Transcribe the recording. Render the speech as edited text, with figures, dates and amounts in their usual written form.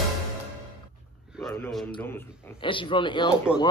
You already know what I'm doing. And she from the M.